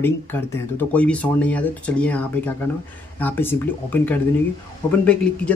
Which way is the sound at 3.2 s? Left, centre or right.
Centre.